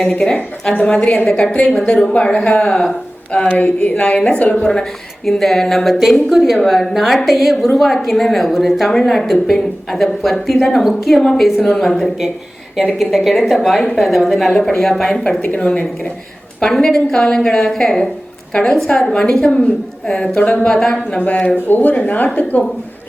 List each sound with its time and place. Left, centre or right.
0.0 s a woman's voice: centre
1.5 s speech: left
2.6 s a woman's voice: centre
3.6 s speech: left
4.6 s a woman's voice: centre
13.1 s a woman's voice: centre
15.5 s speech: left
16.6 s a woman's voice: centre
20.3 s speech: left
20.7 s a woman's voice: centre
21.2 s speech: left